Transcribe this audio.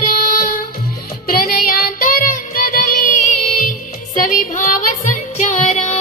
ಪ್ರಣಯಾಂತರಂಗದಲ್ಲಿ ಸವಿಭಾವ ಸಂಚಾರ.